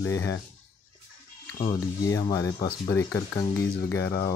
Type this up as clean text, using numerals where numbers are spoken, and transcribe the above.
है। और ये हमारे पास ब्रेकर कंगीज वगैरह।